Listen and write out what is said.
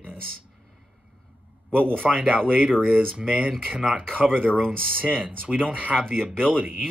What we'll find out later is man cannot cover their own sins. We don't have the ability.